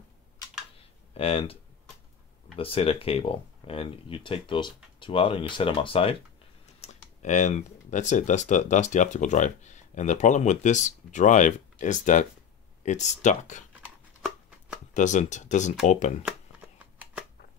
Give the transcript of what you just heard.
And the SATA cable. And you take those two out and you set them aside. And that's it. That's the optical drive. And the problem with this drive is that it's stuck. It doesn't open.